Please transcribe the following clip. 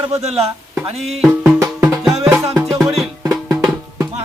बदलला आणि ज्यावेळेस आमचे वडील.